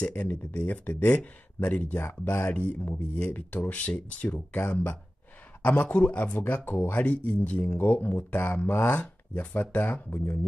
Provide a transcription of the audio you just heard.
CNDD-FDD na rirya bari mu bihe bitoroshe vy'urugamba. Amakuru avuga ko hari ingingo Mutama yafata Bunyoni.